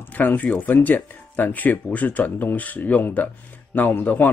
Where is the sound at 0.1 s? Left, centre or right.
Left.